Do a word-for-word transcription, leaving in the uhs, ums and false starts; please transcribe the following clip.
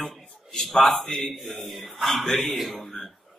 Di spazi eh, liberi e non